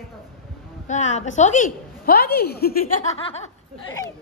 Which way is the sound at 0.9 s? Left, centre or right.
Left.